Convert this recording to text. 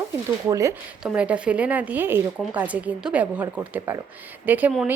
কিন্তু হলে তোমরা এটা ফেলে না দিয়ে এইরকম কাজে কিন্তু ব্যবহার করতে পারো। দেখে মনে